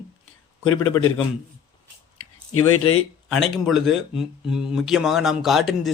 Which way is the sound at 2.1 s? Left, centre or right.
Left.